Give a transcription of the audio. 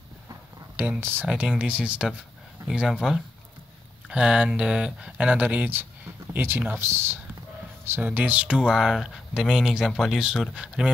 Tens. I think this is the example, and another is Echinops. So these two are the main example you should remember.